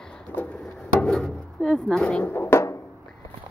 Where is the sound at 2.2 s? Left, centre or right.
Left.